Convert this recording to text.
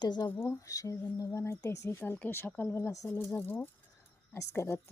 যাব, সেই জন্য বানাইতেছি। কালকে সকালবেলা চলে যাব, আজকে রাত্রে।